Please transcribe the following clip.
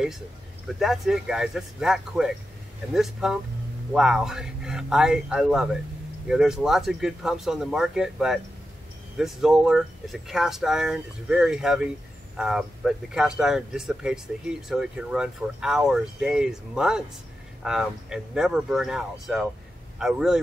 But that's it, guys. That's that quick. And this pump, wow, I love it. You know, there's lots of good pumps on the market, but this Zoeller is a cast iron. It's very heavy, but the cast iron dissipates the heat so it can run for hours, days, months, and never burn out. So I really